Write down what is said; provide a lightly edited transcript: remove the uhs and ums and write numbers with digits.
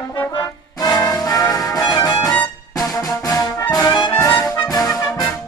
(no speech)